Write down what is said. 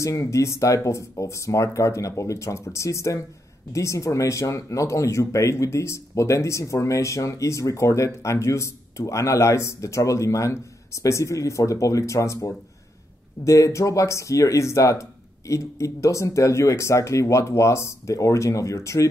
Using this type of Smartcard in a public transport system, this information, not only you paid with this, but then this information is recorded and used to analyze the travel demand specifically for the public transport. The drawbacks here is that it doesn't tell you exactly what was the origin of your trip.